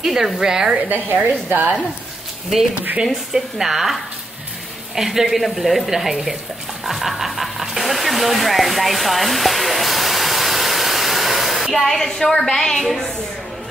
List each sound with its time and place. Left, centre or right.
0.0 s speech: centre
0.8 s a woman's voice: right
2.7 s a woman's voice: right
3.1 s speech: centre